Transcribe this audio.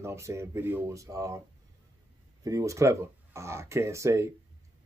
You know what I'm saying? Video was clever. I can't say.